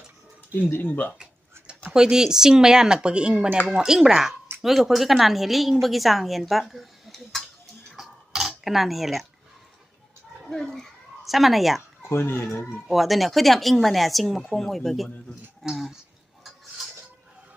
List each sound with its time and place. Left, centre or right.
0.7 s speech: left
1.1 s tick-tock: centre
1.9 s a woman's voice: centre
7.9 s cutlery: centre
10.5 s speech: centre
12.2 s speech: left
12.8 s a woman's voice: centre